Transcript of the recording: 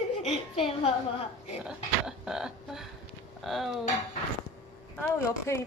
배 봐봐. 아우, 아우, 옆에.